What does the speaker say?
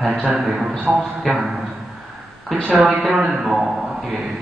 발전되고 또 성숙되어 가는 거죠. 그 체험이 때로는 뭐 어떻게.